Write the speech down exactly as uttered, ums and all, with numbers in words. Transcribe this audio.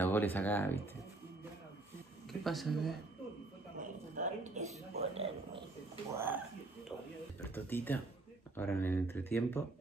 Goles acá, ¿viste? ¿Qué pasa, bebé? Despertó Tita. Ahora en el entretiempo.